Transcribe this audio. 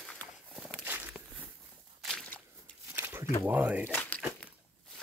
Pretty wide.